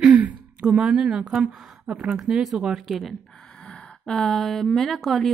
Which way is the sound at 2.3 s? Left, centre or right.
Centre.